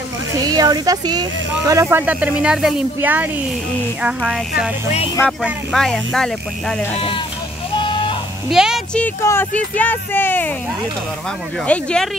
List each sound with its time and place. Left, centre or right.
0.4 s speech: centre
4.0 s music: centre
7.7 s a sound: left
8.5 s music: centre
9.6 s speech: centre
11.6 s music: centre